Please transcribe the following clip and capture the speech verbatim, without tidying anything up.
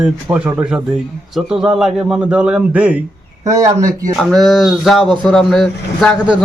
পয়সা টয়সা দেই, যত যা লাগে মানে দেওয়া লাগে আমি দেই। এই আপনি কি আপনি যা বছর আপনি যা খেতে।